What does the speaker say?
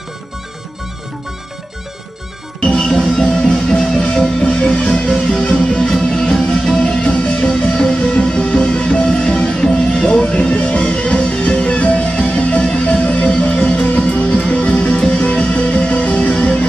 (no speech)